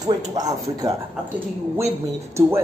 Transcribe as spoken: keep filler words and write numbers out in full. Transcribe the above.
Way to Africa. I'm taking you with me to where.